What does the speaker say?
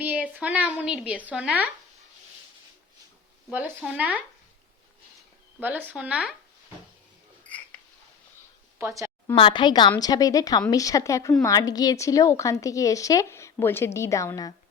বিয়ে, সোনা মুনির বিয়ে। সোনা বলো, সোনা বলো, সোনা। পচা। মাথায় গামছা বেঁধে ঠাম্মির সাথে এখন মাঠ গিয়েছিল, ওখান থেকে এসে বলছে দি দাও না।